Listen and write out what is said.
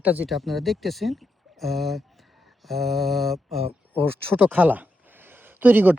যেটা আপনারা দেখতেছেন, ওর ছোট খালা তৈরি।